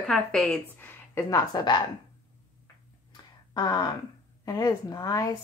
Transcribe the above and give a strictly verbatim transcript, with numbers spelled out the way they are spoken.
It kind of fades. It's not so bad. Um, and it is nice.